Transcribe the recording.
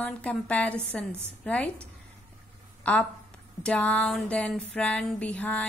Comparisons, right? Up, down, then front, behind.